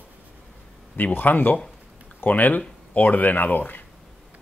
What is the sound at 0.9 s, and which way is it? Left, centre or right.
Speech, left.